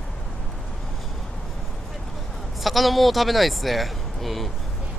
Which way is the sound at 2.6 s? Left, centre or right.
Centre.